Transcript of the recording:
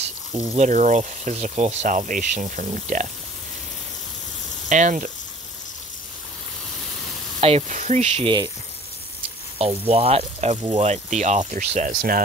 literal physical salvation from death. And I appreciate a lot of what the author says. Now,